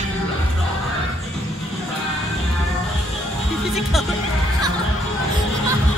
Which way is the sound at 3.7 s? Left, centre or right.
Centre.